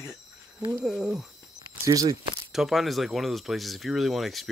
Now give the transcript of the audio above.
Whoa. Seriously, Topan is like one of those places, if you really want to experience